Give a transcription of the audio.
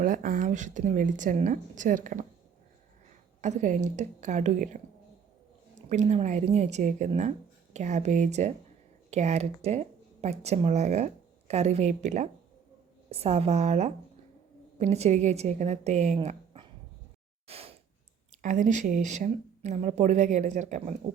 ആവശ്യത്തിന് വെളിച്ചെണ്ണ ചേർക്കണം. അത് കഴിഞ്ഞിട്ട് കടുകിടണം. പിന്നെ നമ്മൾ അരിഞ്ഞു വെച്ചേക്കുന്ന ക്യാബേജ്, ക്യാരറ്റ്, പച്ചമുളക്, കറിവേപ്പില, സവാള, പിന്നെ ചിരകി വെച്ചേക്കുന്ന തേങ്ങ. അതിന് ശേഷം നമ്മൾ പൊടിവകയെല്ലാം ചേർക്കാൻ പോകുന്നു.